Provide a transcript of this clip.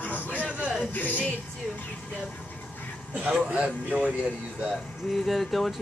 You have a grenade too, BT Dub. I have no idea how to use that. You gotta go into